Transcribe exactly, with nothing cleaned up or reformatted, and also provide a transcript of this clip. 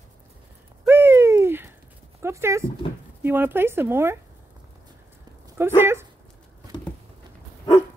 Whee! Go upstairs. You wanna play some more? Go upstairs.